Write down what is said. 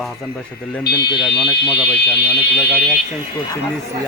হাসান ভাইয়ের সাথে লেনদেন করে আমি অনেক মজা পাইছি। আমি অনেকগুলো গাড়ি এক্সচেঞ্জ করছি, নিছি।